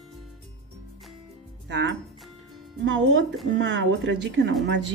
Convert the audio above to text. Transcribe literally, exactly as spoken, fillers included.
Tá? Uma outra, uma outra dica não, uma dica.